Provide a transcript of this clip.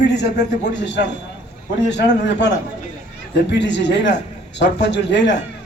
MPTC అభ్యర్థి పోటీ చేసినాడు నువ్వు చెప్పాలా? ఎంపీటీసీ చేయలే, సర్పంచులు చేయలే.